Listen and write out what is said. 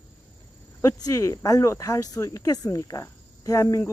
어찌 말로 다 할 수 있겠습니까? 대한민국.